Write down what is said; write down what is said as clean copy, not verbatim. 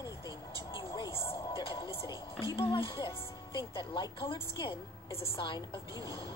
Anything to erase their ethnicity. People like this think that light-colored skin is a sign of beauty.